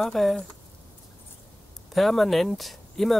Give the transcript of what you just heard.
Permanent immer.